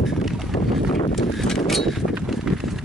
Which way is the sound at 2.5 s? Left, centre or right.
Centre.